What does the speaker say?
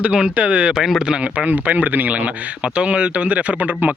வந்துட்டு அது பயன்படுத்தினாங்க, பயன்படுத்தினீங்களாங்கண்ணா? மற்றவங்கள்ட்ட வந்து ரெஃபர் பண்ணுறப்ப.